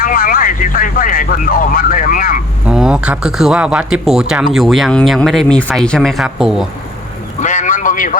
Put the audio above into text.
มากมายสิใส่ไฟให้เพิ่นอ้อมวัดเลยให้มันงาม อ๋อครับก็คือว่าวัดที่ปู่จำอยู่ยังไม่ได้มีไฟใช่ไหมครับปู่ แม่นมันบ่มีไฟ